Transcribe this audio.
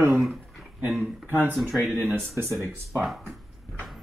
Room and concentrated in a specific spot.